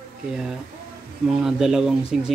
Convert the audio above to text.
Kaya mga dalawang singsing.